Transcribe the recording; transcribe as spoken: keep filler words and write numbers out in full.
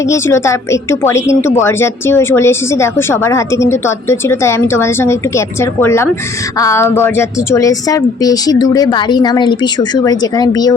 গিয়েছিলো, তার একটু পরে কিন্তু বরযাত্রীও চলে এসেছে। দেখো সবার হাতে কিন্তু তত্ত্ব ছিল, তাই আমি তোমাদের সঙ্গে একটু ক্যাপচার করলাম। বরযাত্রী চলে এসেছে। আর বেশি দূরে বাড়ি না, মানে লিপির শ্বশুর বাড়ি যেখানে বিয়ে।